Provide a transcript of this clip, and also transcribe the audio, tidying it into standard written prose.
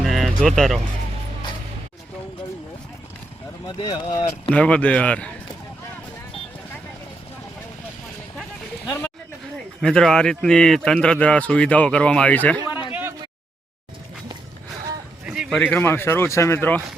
અને જોતા રહો. નર્મદે હર. મિત્રો, આ રીતની તંત્ર દ્વારા સુવિધાઓ કરવામાં આવી છે. પરિક્રમા શરૂ છે મિત્રો.